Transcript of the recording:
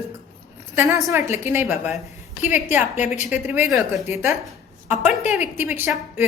त्यांना असं वाटलं की नाही बाबा, ही व्यक्ती आपल्यापेक्षा काहीतरी वेगळं करते, तर आपण त्या व्यक्तीपेक्षा.